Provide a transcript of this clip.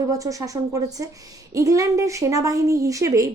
বছর শাসন করেছে। ইংল্যান্ডের সেনাবাহিনী হিসেবেই।